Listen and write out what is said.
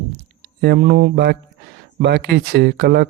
એમનું બાકી છે. કલાકાર.